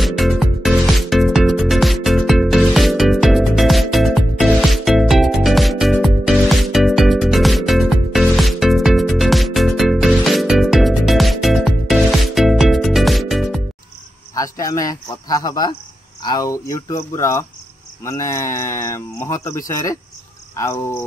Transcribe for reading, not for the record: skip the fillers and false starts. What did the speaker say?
First ଆମେ କଥା ହେବା ଆଉ ୟୁଟ୍ୟୁବର ମାନେ ମହତ୍ଵ ବିଷୟରେ। ଆଉ।